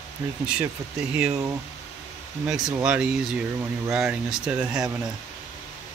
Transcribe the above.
Or you can shift with the heel. It makes it a lot easier when you're riding instead of having to